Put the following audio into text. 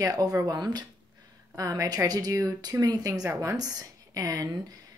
Get overwhelmed. I try to do too many things at once, and